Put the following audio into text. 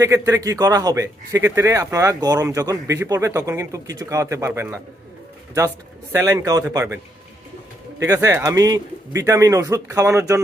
সেক্ষেত্রে কি করা হবে? সেক্ষেত্রে আপনারা গরম যখন বেশি পড়বে তখন কিন্তু কিছু খাওয়াতে পারবেন না, জাস্ট স্যালাইন খাওয়াতে পারবেন, ঠিক আছে? আমি ভিটামিন ওষুধ খাওয়ানোর জন্য।